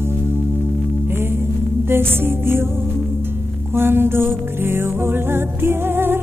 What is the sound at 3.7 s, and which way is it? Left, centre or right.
Music, right.